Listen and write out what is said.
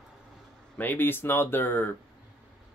Maybe it's not their.